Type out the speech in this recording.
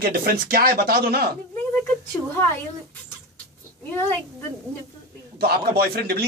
के डिफरेंस क्या है बता दो ना। Nibbling is like a chuha. You know, like the nipple. तो आपका बॉयफ्रेंड निबलिंग।